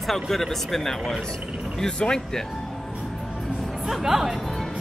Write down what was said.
How good of a spin that was. You zoinked it. It's still going.